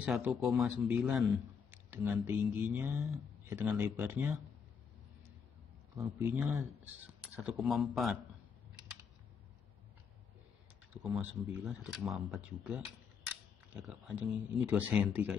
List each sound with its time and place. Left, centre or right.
0.0 s a man's voice: centre
5.9 s a man's voice: centre
10.9 s a sound: centre
11.2 s a man's voice: centre